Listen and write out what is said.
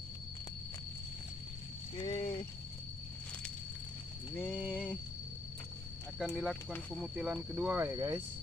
Oke, ini akan dilakukan pemutilan kedua ya guys.